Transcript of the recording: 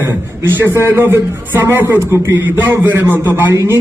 Byście sobie nowy samochód kupili, dom wyremontowali. Nie.